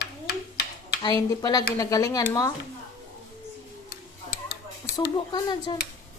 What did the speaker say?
Ay, hindi pala, ginagalingan mo. Subo ka na dyan.